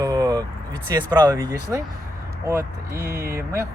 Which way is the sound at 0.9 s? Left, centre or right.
Centre.